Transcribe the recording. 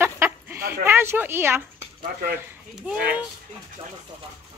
How's your ear? Nitro. Yeah. He's jealous of her.